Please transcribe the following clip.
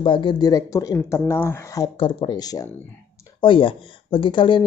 Sebagai direktur internal HYBE Corporation. Oh iya, bagi kalian.